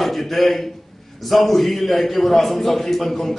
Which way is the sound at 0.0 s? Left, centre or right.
Centre.